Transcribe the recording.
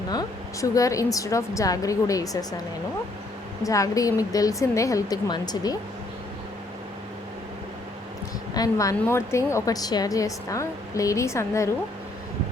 Sugar instead of jaggery కూడా వేసేసాను నేను. జాగరీ మీకు తెలిసిందే, హెల్త్కి మంచిది. And one more thing ఒకటి షేర్ చేస్తా. లేడీస్ అందరూ.